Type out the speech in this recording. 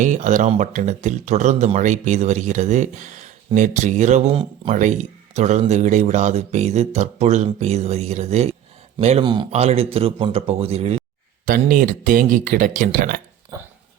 அதிராம்பட்டினத்தில் தொடர்ந்து மழை பெய்து வருகிறது. நேற்று இரவும் மழை தொடர்ந்து இடைவிடாது பெய்து தற்பொழுதும் பெய்து வருகிறது. மேலும் ஆலடி தெரு போன்ற பகுதிகளில் தண்ணீர் தேங்கி கிடக்கின்றன.